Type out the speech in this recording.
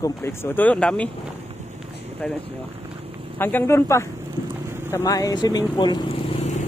Complex. So ito yun, dami. Kita na siya. Hanggang doon pa sa may swimming pool.